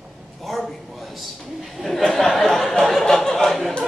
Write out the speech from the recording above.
Barbie was.